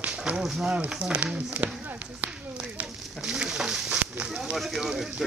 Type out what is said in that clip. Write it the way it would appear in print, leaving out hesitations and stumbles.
To znajo samo ženske. Moški ogenj.